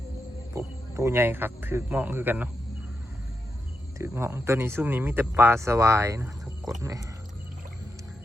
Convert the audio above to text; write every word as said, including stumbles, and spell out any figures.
โอ้ตัวใหญ่คักถือมองคือกันเนาะ ถือมองตัวนี้ซุ่มนี้มีแต่ปลาสวายนะทุกคนเลย